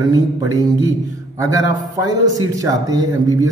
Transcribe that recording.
करनी पड़ेंगी अगर आप फाइनल सीट चाहते हैं MBBS।